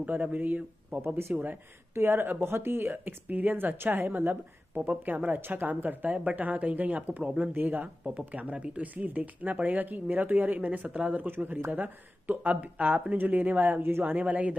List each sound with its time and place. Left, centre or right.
0.0 s speech: right
1.0 s speech: right
1.3 s speech: right
11.2 s speech: right